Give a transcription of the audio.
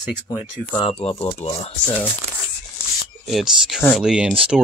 6.25, blah, blah, blah. So it's currently in storage.